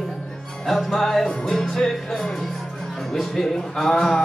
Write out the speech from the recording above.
Out my winter clothes and wishing I.